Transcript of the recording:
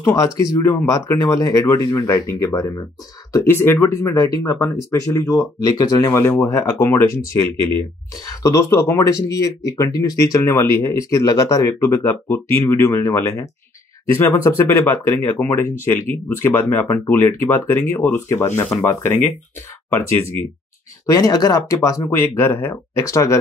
दोस्तों आज की इस वीडियो में हम बात करने वाले हैं एडवर्टीजमेंट राइटिंग के बारे में। तो इस एडवर्टीजमेंट राइटिंग में अपन स्पेशली जो लेकर चलने वाले हैं वो है अकोमोडेशन सेल के लिए। तो दोस्तों अकोमोडेशन की एक कंटिन्यूस सीरीज चलने वाली है, इसके लगातार back to back आपको 3 वीडियो मिलने वाले हैं, जिसमें अपन सबसे पहले बात करेंगे अकोमोडेशन सेल की, उसके बाद में अपन टू लेट की बात करेंगे और उसके बाद में अपन बात करेंगे परचेज की। तो यानी अगर आपके पास में कोई एक घर है, एक्स्ट्रा घर।